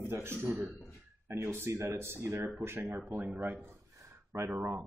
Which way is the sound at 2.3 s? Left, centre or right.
Right.